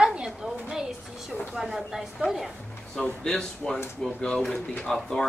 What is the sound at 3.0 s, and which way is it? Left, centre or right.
A woman's voice, centre.